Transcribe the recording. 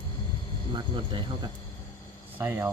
มักรสใดเฮาก็ใส่เอา